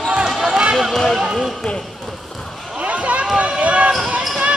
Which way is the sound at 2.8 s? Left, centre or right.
Right.